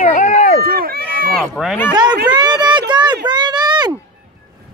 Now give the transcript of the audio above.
Come on, Brandon. Go, Brandon! Go, Brandon!